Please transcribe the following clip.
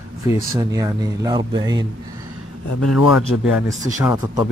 في سن يعني 40، من الواجب يعني استشارة الطبيب.